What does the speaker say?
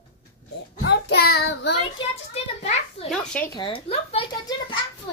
Okay, Frankie, I just did a backflip. Don't shake her. Look, Frankie, I did a backflip.